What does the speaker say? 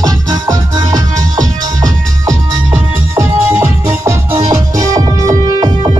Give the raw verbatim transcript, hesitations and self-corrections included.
(no speech)